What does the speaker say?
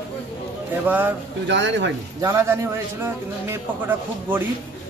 এবার কিন্তু জানাজানি হয়নি। জানাজানি হয়েছিল, কিন্তু মেয়ে পক্ষটা খুব গরিব।